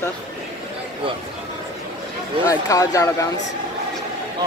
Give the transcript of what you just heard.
Stuff. What? Like College Out of Bounds.